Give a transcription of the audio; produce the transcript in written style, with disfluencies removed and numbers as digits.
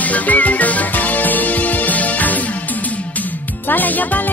Balayya.